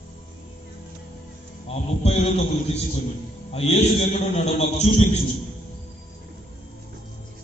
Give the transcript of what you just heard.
ఆ 30 రూకములు తీసుకొని ఆ యేసు ఎక్కడున్నాడో మాకు చూపించు.